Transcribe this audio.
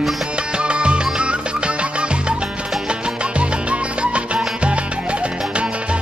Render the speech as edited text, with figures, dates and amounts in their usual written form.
(no speech)